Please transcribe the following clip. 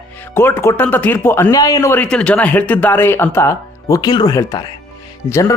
Court ಕೊಟ್ಟಂತ ತೀರ್ಪು ಅನ್ಯಾಯ ಎನ್ನುವ ರೀತಿಯಲ್ಲಿ ಜನ ಹೇಳ್ತಿದ್ದಾರೆ ಅಂತ ವಕೀಲರು ಹೇಳ್ತಾರೆ. ಜನರ.